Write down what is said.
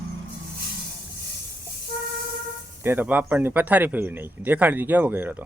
તે તો પાપડની પથારી ફેરવી નાખી. દેખાડી કેવો કર્યો હતો.